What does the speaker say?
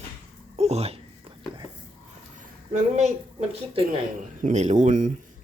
โอ้ย มันไม่ มันคิดยังไงวะ ไม่รู้มัน